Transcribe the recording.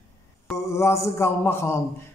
Razı qalmaqla.